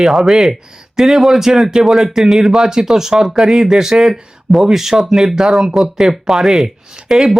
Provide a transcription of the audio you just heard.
হবে। তিনি বলেছিলেন, কেবল একটি নির্বাচিত সরকারই দেশের ভবিষ্যৎ নির্ধারণ করতে পারে। এই।